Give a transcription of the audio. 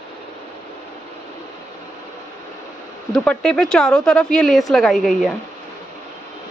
दुपट्टे पे चारों तरफ ये लेस लगाई गई है।